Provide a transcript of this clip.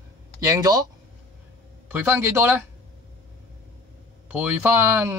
贏咗賠翻幾多咧？賠翻。